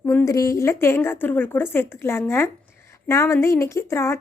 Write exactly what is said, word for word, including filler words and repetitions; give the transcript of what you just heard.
முந்திரி இல்லை தேங்காய் துருவல் கூட சேர்த்துக்கலாங்க. நான் வந்து இன்றைக்கி திராட்சை.